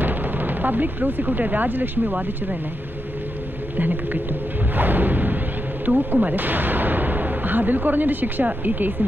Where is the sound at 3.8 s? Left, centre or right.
Right.